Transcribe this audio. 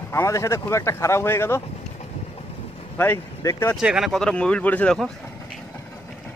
আমাদের সাথে খুব একটা খারাপ হয়ে গেল ভাই। দেখতে পাচ্ছি এখানে কতটা মোবিল পড়েছে দেখো।